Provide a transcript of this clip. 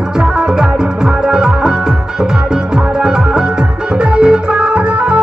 गाड़ी भारवा, गाड़ी भारवा।